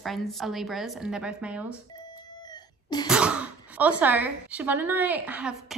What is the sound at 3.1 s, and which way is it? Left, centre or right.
A woman's voice, centre.